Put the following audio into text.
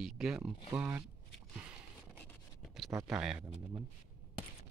3, 4, tertata ya teman-teman.